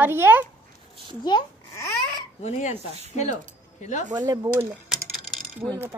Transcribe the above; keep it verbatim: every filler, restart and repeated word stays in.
और ये ये वो नहीं जानता। खेलो खेलो। बोले बोल बोल बता।